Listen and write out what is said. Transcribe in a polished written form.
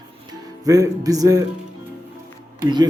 Ve bize ücretsiz